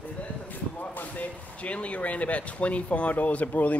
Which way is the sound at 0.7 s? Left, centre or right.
Left.